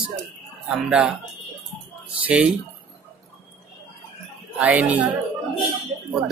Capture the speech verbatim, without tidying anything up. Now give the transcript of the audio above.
আমরা সেই আইনি।